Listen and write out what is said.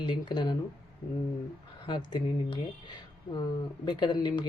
ಲಿಂಕ್ನ ನಾನು ಹಾಕ್ತೀನಿ ನಿಮಗೆ. ಬೇಕಾದರೆ ನಿಮಗೆ.